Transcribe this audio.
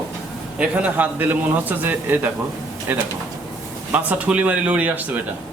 এখানে হাত দিলে মনে হচ্ছে যে এই দেখো, এই দেখো বাচ্চা ঠুলি মারি লড়িয়ে আসছে বেটা।